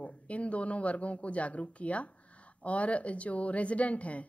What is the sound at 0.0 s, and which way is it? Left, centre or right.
Speech, left.